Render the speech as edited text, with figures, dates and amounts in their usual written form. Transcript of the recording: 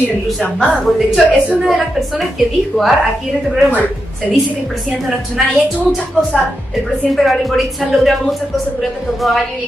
Entusiasmada. De hecho, es una de las personas que dijo aquí en este programa, se dice que el presidente no ha hecho nada y ha hecho muchas cosas. El presidente Gabriel Boric ha logrado muchas cosas durante estos 2 años y